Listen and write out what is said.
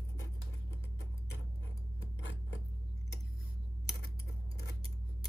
(no speech)